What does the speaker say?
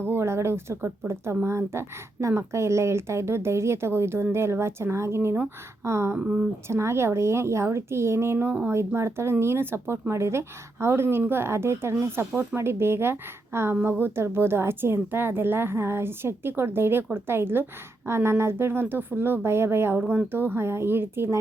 ಮಗು ಒಳಗಡೆ ಉಸಿರು ಕಟ್ಬಿಡುತ್ತಮ್ಮ ಅಂತ ನಮ್ಮ ಅಕ್ಕ ಎಲ್ಲ ಹೇಳ್ತಾಯಿದ್ರು. ಧೈರ್ಯ ತಗೋ, ಇದೊಂದೇ ಅಲ್ವಾ, ಚೆನ್ನಾಗಿ ನೀನು ಚೆನ್ನಾಗಿ ಅವ್ರು ಯಾವ ರೀತಿ ಏನೇನು ಇದು ಮಾಡ್ತಾರೋ ನೀನು ಸಪೋರ್ಟ್ ಮಾಡಿದರೆ ಅವರು ನಿನಗೂ ಅದೇ ಥರನೇ ಸಪೋರ್ಟ್ ಮಾಡಿ ಬೇಗ ಮಗು ತರ್ಬೋದು ಆಚೆ ಅಂತ ಅದೆಲ್ಲ ಶಕ್ತಿ ಕೊಟ್ಟು ಧೈರ್ಯ ಕೊಡ್ತಾಯಿದ್ಲು. ನನ್ನ ಹಸ್ಬೆಂಡ್ಗಂತೂ ಫುಲ್ಲು ಭಯ ಭಯ, ಅವ್ರಿಗಂತೂ ಈ ರೀತಿ.